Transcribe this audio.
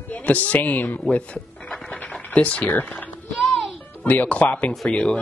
The same with this here. Leo clapping for you.